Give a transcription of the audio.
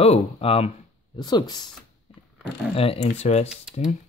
Oh, this looks interesting.